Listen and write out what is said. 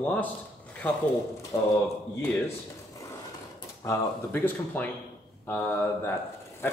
Last couple of years, the biggest complaint that